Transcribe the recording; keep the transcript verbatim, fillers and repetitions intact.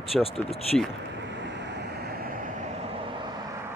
Chester the Cheetah.